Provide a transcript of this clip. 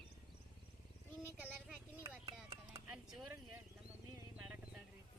ನಿನ್ನೆ ಕಲರ್ ಹಾಕಿನಿ, ಇವತ್ತು ಕಲರ್. ಅಲ್ಲಿ ಜೋರಾಗಿ ಹೇಳಿ, ನಮ್ಮ ಮಮ್ಮಿ ಮಾಡಕತ್ತಾಳ್ರಿ.